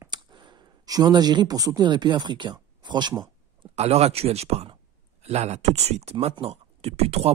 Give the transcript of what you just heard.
Je suis en Algérie pour soutenir les pays africains. Franchement. À l'heure actuelle, je parle. Là, là, tout de suite, maintenant, depuis 3